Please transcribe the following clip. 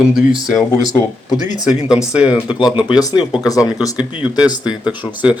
Не дивився, обов'язково подивіться, він там все докладно пояснив, показав мікроскопію, тести, так що все.